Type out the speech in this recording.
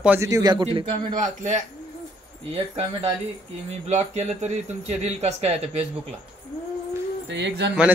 Positive घ्या कुठली. Comment वाचल्या, एक कमेंट आली की मी ब्लॉक केलं तरी तुमचे रील कस काय येते फेसबुकला. तर एक जण.